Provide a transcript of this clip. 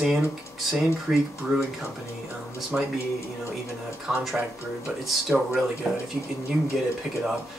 Sand Creek Brewing Company. This might be, you know, even a contract brew, but it's still really good. If you can get it, pick it up.